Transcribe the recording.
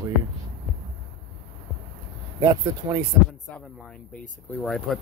That's the 27.7 line, basically, where I put